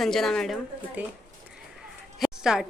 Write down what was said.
Sanjana madam इथे. Start.